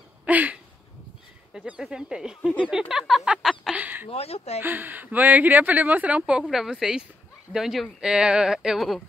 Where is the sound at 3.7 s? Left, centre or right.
Right.